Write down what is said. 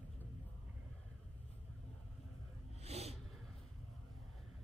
(no speech)